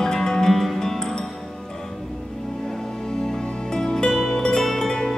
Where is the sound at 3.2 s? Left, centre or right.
Centre.